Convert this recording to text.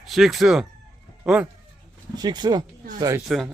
6. 어? 6? 사이즈.